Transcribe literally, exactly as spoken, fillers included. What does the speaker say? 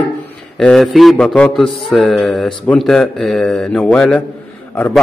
في بطاطس سبونتا نوالة أربعة.